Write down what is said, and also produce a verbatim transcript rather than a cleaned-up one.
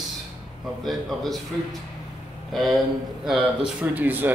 Of, the, of this fruit, and uh, this fruit is uh,